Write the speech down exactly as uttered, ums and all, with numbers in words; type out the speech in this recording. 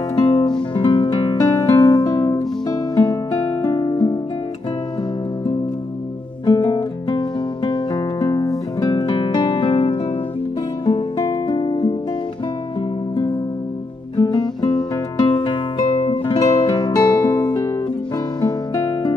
(no speech)